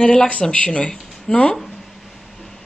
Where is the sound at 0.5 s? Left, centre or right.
Left.